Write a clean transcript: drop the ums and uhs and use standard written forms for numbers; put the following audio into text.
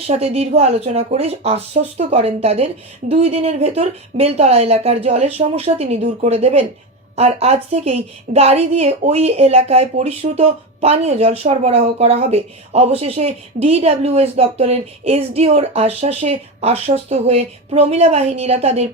সাথে দীর্ঘ আলোচনা করে আশ্বস্ত করেন তাদের 2 দিনের ভেতর বেলতলা এলাকার জলের সমস্যা তিনি দূর করে দেবেন। আর আজ থেকেই গাড়ি দিয়ে ওই এলাকায় পরিশ্রুত পানীয় জল সরবরাহ করা হবে। অবশেষে ডিডব্লিউএস দপ্তরের এসডিওর আশ্বাসে আশ্বস্ত হয়ে প্রমীলা বাহিনীরা তাদের।